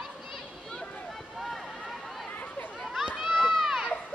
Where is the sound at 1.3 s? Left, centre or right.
Centre.